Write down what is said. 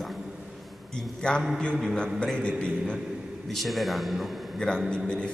In cambio di una breve pena riceveranno grandi benefici.